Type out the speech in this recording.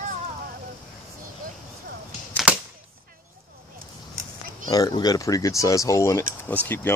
All right, we got a pretty good sized hole in it. Let's keep going.